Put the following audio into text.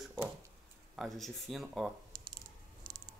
Ó, ajuste fino, ó.